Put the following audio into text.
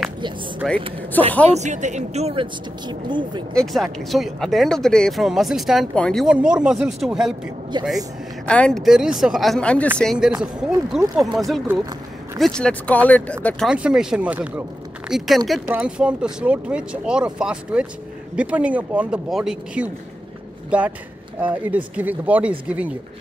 Yes. Right? So how that gives you the endurance to keep moving. Exactly. So at the end of the day, from a muscle standpoint, you want more muscles to help you. Yes. Right? And there is, I'm just saying, there is a whole group of muscle group, which let's call it the transformation muscle group. It can get transformed to slow twitch or a fast twitch, depending upon the body cue that it is giving, the body is giving you.